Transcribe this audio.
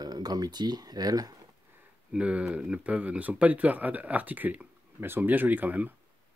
Gormiti, elles, ne sont pas du tout articulées. Mais elles sont bien jolies quand même.